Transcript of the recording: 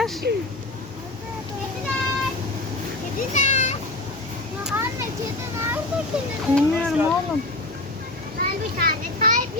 Kediler. Kediler. Ya anne, kedi nerede kedi? Bilmiyorum oğlum. Ben bir tane sahip.